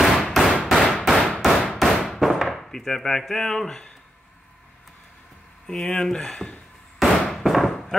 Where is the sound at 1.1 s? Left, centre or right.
Centre.